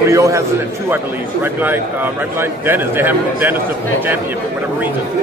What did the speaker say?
NWO has it at 2, I believe, right behind Dennis. They haven't moved Dennis to full champion for whatever reason.